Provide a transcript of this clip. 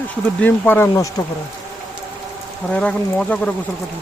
শুধু ডিম পাড়ে আর নষ্ট করে। আর এরা এখন মজা করে গোসল করতে।